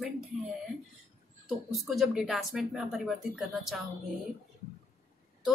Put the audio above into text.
है तो उसको जब डिटैचमेंट में आप परिवर्तित करना चाहोगे तो।